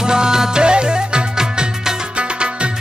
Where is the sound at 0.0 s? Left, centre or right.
Centre.